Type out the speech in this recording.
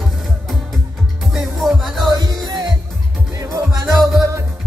Me woman no easy, me woman no good.